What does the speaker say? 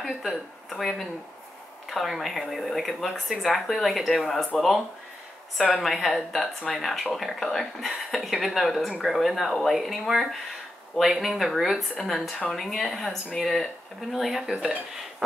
With the way I've been coloring my hair lately, like it looks exactly like it did when I was little. So in my head, that's my natural hair color. Even though it doesn't grow in that light anymore, lightening the roots and then toning it has made it, I've been really happy with it.